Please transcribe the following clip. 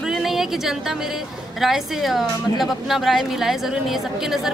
ज़रूरी नहीं है कि जनता मेरे राय से मतलब अपना राय मिलाए, ज़रूरी नहीं है। सबके नज़र।